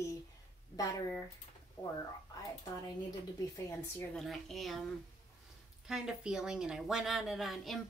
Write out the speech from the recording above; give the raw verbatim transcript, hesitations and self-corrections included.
Better, or I thought I needed to be fancier than I am kind of feeling, and I went on and on.